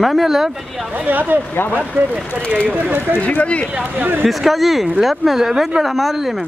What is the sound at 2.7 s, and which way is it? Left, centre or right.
Speech, right.